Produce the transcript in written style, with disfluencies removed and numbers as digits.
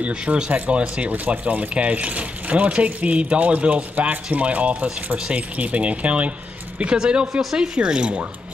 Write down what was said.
You're sure as heck going to see it reflected on the cash. I'm going to take the dollar bills back to my office for safekeeping and counting because I don't feel safe here anymore.